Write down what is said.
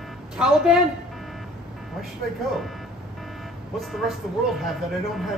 Caliban? Why should I go? What's the rest of the world have that I don't have?